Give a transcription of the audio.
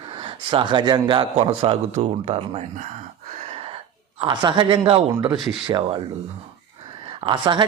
సహజంగా కొనసాగుతూ ఉంటారు నాయన. అసహజంగా ఉండరు శిష్య వాళ్ళు. అసహజ.